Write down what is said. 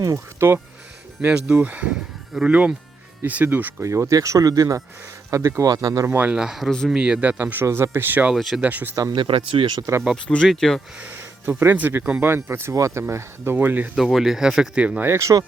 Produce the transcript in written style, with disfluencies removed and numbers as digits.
Хто між рулем і сідушкою. От якщо людина адекватна, нормальна, розуміє, де там що запищало, чи де щось там не працює, що треба обслужити його, то в принципі комбайн працюватиме доволі, доволі ефективно. А якщо